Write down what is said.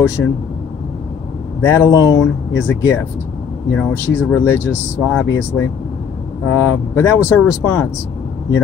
That alone is a gift. You know, she's a religious, obviously. But that was her response.